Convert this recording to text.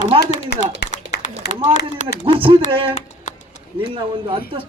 ಸಮಾಜ ನಿನ್ನ ಗುರುತಿಸಿದ್ರೆ ನಿನ್ನ ಒಂದು ಅಂತಸ್ತು.